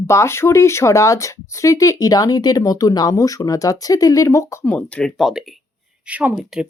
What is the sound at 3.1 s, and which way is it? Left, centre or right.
Speech, left.